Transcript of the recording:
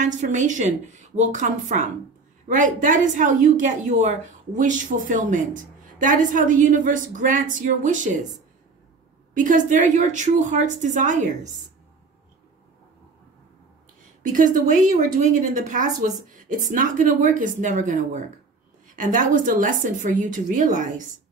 Transformation will come from, right? That is how you get your wish fulfillment. That is how the universe grants your wishes, because they're your true heart's desires. Because the way you were doing it in the past was, it's not going to work, it's never going to work. And that was the lesson for you to realize.